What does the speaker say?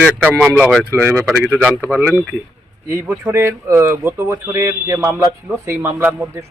একটা মামলা হয়েছিল, এই ব্যাপারে কিছু জানতে পারলেন কি? এই বছরের গত বছরের যে মামলা ছিল সেই মামলার মধ্যে।